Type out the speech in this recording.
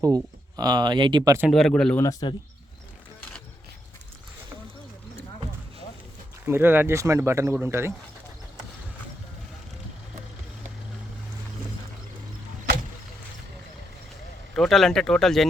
80% వరకు కూడా లోన్ వస్తుంది. Mirror adjustment button కూడా ఉంటుంది. టోటల్ అంటే టోటల్.